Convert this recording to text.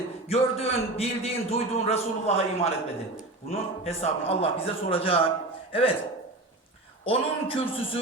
Gördüğün, bildiğin, duyduğun Resulullah'a iman etmedin? Bunun hesabını Allah bize soracak. Evet. Onun kürsüsü.